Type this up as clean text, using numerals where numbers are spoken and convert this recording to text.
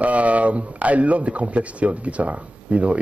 I love the complexity of the guitar. You know,